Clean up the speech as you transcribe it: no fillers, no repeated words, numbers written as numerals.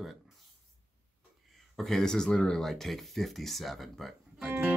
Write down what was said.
Okay, this is literally like take 57, but I do.